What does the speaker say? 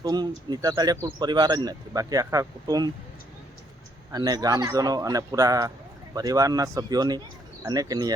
કુટુંબ નીતા તાળિયા કુળ પરિવાર જ નથી, બાકી આખા કુટુંબ અને ગામજનો અને પૂરા પરિવારના સભ્યોની અનેક.